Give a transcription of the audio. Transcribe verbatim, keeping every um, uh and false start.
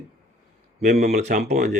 మేము మిమ్మల్ని చంపమని.